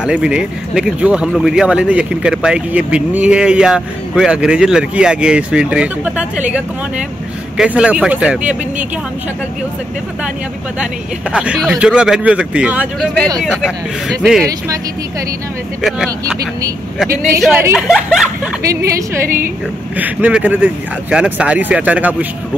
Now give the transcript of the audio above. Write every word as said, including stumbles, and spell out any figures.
भी नहीं, लेकिन जो हम लोग मीडिया वाले ने यकीन कर पाए कि ये बिन्नी है या कोई अंग्रेजी लड़की आ गई है इसमें एंट्री। तो पता चलेगा कौन है। कैसा लगा फर्स्ट टाइम? है बिन्नी की हम शक्ल भी हो सकते हैं, पता नहीं, अभी पता नहीं है। जुड़वा बहन भी हो सकती है। हाँ, जुड़वा बहन भी हो सकती है। जैसे करिश्मा की थी करीना, वैसे बिन्नी की बिन्नी, बिन्नेश्वरी, बिन्नेश्वरी। नहीं, मैं कह रहे थे अचानक साड़ी से अचानक आप इस।